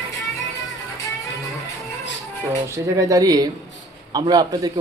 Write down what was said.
তো সে জায়গায় দাঁড়িয়ে আমরা আপনাদেরকে।